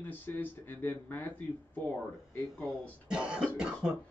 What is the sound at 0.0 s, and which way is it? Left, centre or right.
Speech, left.